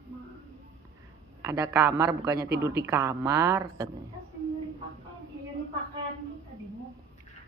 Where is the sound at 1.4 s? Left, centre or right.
Centre.